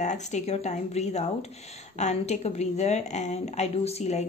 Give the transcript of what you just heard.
Relax, take your time, breathe out and take a breather. And I do see like